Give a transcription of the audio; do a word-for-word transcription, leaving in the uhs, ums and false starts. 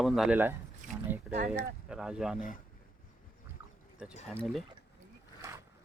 पण झालेला आहे आणि इकडे राजू आणि त्याची फॅमिली.